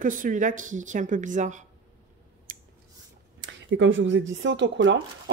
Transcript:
Que celui-là qui est un peu bizarre. Et comme je vous ai dit, c'est autocollant.